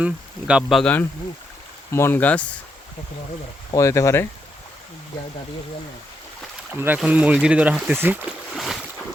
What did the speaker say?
গাব বাগান, মন গাছ পাওয়া যেতে পারে। আমরা এখন মূলঝিরি ধরে হাঁটতেছি।